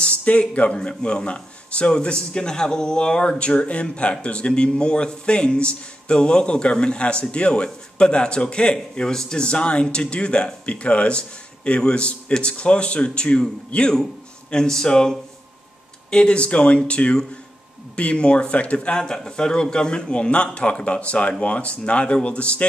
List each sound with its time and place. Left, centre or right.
0.2 s speech: left
14.5 s speech: centre